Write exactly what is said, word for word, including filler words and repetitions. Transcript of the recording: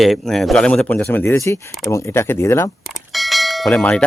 জলের মধ্যে পঞ্চাশ এমএল দিয়ে দিয়েছি এবং এটাকে দিয়ে দিলাম, ফলে মাটিটা।